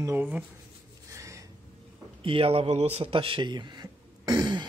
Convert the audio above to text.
Novo. E a lava-louça tá cheia.